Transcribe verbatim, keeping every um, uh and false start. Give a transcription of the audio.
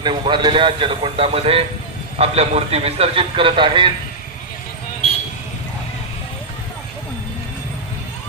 उभारलेल्या जलकुंडामध्ये आपल्या मूर्ती विसर्जित करत आहेत.